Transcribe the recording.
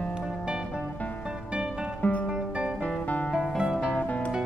(no speech)